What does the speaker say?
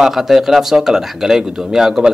Baaqatay khilaaf soo kala dhexgalay gudoomiyaha gobolka.